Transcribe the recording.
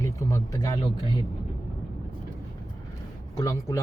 Pilit ko mag-Tagalog kahit kulang-kulang.